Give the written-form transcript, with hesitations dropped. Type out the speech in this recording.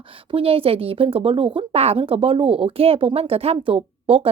ผู้ใหญ่ใจดีเพิ่นก็บ่รู้ คุณป้าเพิ่นก็บ่รู้ โอเค พวกมันก็ทำตัวปก